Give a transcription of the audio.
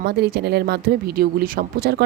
আমাদের এই চ্যানেলের মাধ্যমে ভিডিওগুলি সম্প্রচার করা।